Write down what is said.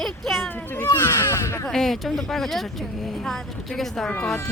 이렇게 하면 저쪽이 좀 더 빨갛. 네, 좀 더 빨갛죠, 저쪽이. 저쪽에서 나올 것 같아.